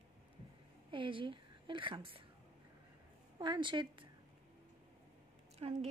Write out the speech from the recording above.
ادي الخمسة، وهنشد. هنجيب.